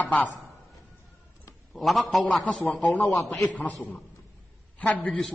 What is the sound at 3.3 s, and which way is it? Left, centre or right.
Speech, left.